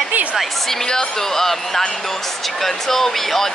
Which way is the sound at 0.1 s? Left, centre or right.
Right.